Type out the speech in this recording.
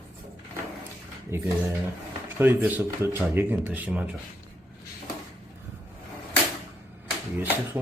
이게 초입에서부터, 자, 여기는 더 심하죠. 이게 색소.